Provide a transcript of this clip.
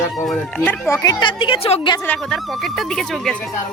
তার পকেটটার দিকে চোখ গেছে, দেখো তার পকেটটার দিকে চোখ গেছে।